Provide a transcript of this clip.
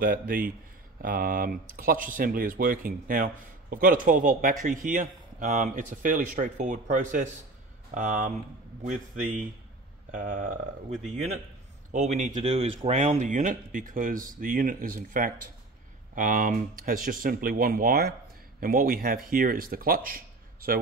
That the clutch assembly is working. Now, I've got a 12 volt battery here. It's a fairly straightforward process with the unit. All we need to do is ground the unit, because the unit is in fact has just simply one wire, and what we have here is the clutch. So